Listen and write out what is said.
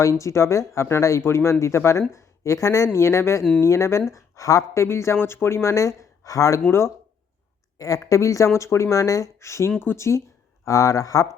ইঞ্চি টবে আপনারা এই পরিমাণ দিতে পারেন। এখানে নিয়ে নেবেন হাফ টেবিল চামচ পরিমাণে হাড় গুঁড়ো, 1 টেবিল চামচ পরিমাণে শিংকুচি আর হাফ